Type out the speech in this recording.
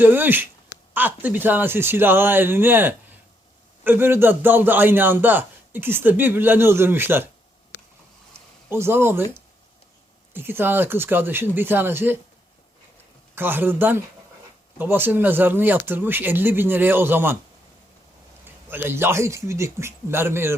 Dövüş. Attı bir tanesi silahını eline. Öbürü de daldı aynı anda. İkisi de birbirlerini öldürmüşler. O zavallı iki tane kız kardeşin bir tanesi kahrından babasının mezarını yaptırmış 50 bin liraya o zaman. Böyle lahit gibi dikmiş mermer.